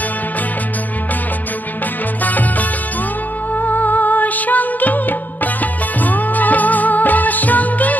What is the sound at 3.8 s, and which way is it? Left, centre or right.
Music, left.